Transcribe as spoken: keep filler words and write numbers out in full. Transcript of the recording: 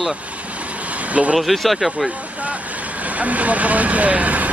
لۆ پڕۆژەی چاکە خۆی. ئەم گوڵە پڕۆژەیە.